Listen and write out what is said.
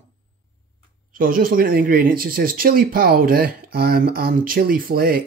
So I was just looking at the ingredients. It says chili powder and chili flakes.